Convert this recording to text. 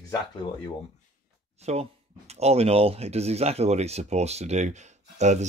Exactly what you want. So all in all, it does exactly what it's supposed to do. There's